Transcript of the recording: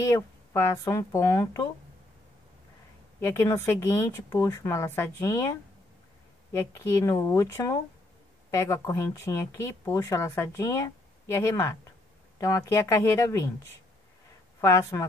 Eu faço um ponto e aqui no seguinte puxo uma laçadinha e aqui no último pego a correntinha aqui, puxo a laçadinha e arremato. Então aqui é a carreira 20. Faço uma